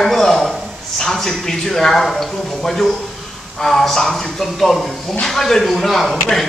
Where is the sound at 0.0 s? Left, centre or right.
Centre.